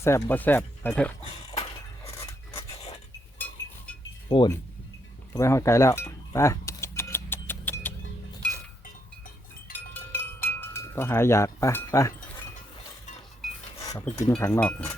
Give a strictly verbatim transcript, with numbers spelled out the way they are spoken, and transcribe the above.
แซ่บบ่แซ่บไปเถอะ ปูน ไปหอดไก่แล้ว ไป ก็หายอยากไปไป เราไปกินข้างนอก.